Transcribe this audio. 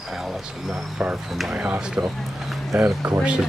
Palace, and not far from my hostel. That, of course, is